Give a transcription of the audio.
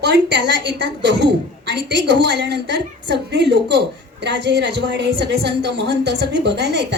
पण त्याला येतात गहू आणि ते गहू आल्यानंतर सगळे लोक, राजे रजवाडे, सगळे संत महंत सगळे बघायला येतात.